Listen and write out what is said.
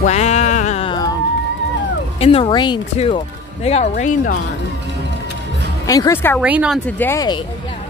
Wow. In the rain too. They got rained on. And Chris got rained on today.